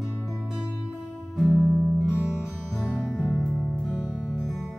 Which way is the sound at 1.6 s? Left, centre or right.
Centre.